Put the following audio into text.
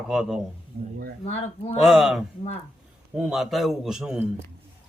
રાખો તો. પણ હું માતા એવું પૂછું.